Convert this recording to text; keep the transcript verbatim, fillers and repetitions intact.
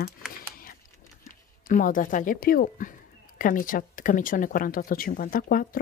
Moda taglia più, camicia, camicione quarantotto cinquantaquattro.